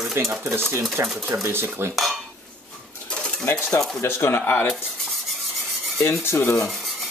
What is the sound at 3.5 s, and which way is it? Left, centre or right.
Speech, left.